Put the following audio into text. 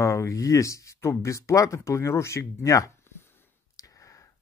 Есть топ бесплатный планировщик дня.